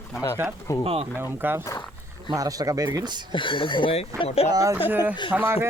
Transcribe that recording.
नमस्कार, मैं ओमकार, महाराष्ट्र का बेयर ग्रिल्स. आज हम आ गए.